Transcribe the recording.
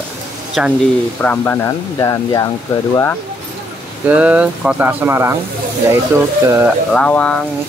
Candi Prambanan, dan yang kedua ke Kota Semarang, yaitu ke Lawang.